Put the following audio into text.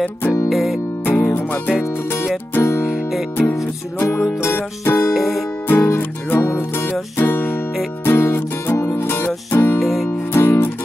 Eh, rends-moi bête comme yep, eh, je suis l'ombre de ton yosh, eh, l'ombre de ton yosh, eh, l'ombre de ton yosh, eh.